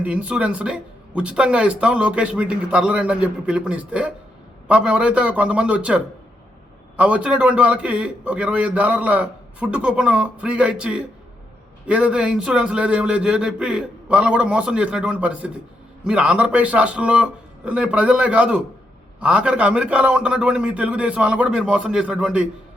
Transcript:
ఇన్సూరెన్స్ని ఉచితంగా ఇస్తాం, లోకేష్ మీటింగ్కి తరలిరండి అని చెప్పి పిలుపునిస్తే పాపం ఎవరైతే కొంతమంది వచ్చారు, ఆ వచ్చినటువంటి వాళ్ళకి ఒక $25 ఫుడ్ కూపన్ ఫ్రీగా ఇచ్చి ఏదైతే ఇన్సూరెన్స్ లేదు ఏం లేదు అని చెప్పి వాళ్ళని కూడా మోసం చేసినటువంటి పరిస్థితి. మీరు ఆంధ్రప్రదేశ్ రాష్ట్రంలోనే ప్రజలనే కాదు, ఆఖరికి అమెరికాలో ఉంటున్నటువంటి మీ తెలుగుదేశం వాళ్ళని కూడా మీరు మోసం చేసినటువంటి.